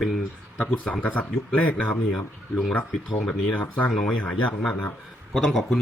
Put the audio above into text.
เป็นตะกรุดสามกษัตริย์ยุคแรกนะครับนี่ครับลงรักปิดทองแบบนี้นะครับ สร้างน้อยหายากมากๆนะครับ ก็ต้องขอบคุณ